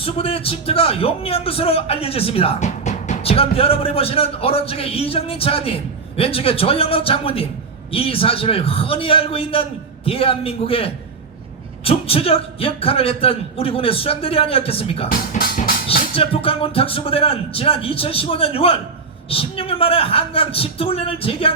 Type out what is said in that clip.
특수부대 침투가 용이한 것으로 알려졌습니다. 지금 여러분이 보시는 오른쪽에 이정민 차관님, 왼쪽에 조영욱 장군님, 이 사실을 흔히 알고 있는 대한민국의 중추적 역할을 했던 우리 군의 수장들이 아니었겠습니까? 실제 북한군 특수부대는 지난 2015년 6월 16년 만에 한강 침투훈련을 재개한